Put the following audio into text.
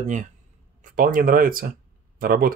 Вполне нравится. Работает.